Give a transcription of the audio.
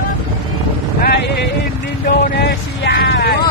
Đây, Indonesia.